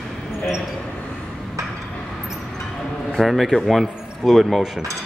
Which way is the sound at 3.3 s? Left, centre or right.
Centre.